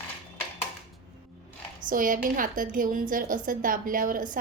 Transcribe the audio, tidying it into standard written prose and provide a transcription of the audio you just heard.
Soybean हातात घेऊन जर असं दाबल्यावर असं.